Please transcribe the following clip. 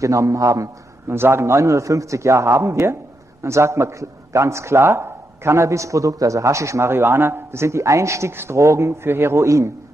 Genommen haben. Und sagen, 950 Jahre haben wir. Dann sagt man ganz klar, Cannabisprodukte, also Haschisch, Marihuana, das sind die Einstiegsdrogen für Heroin.